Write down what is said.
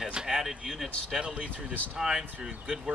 Has added units steadily through this time through good work.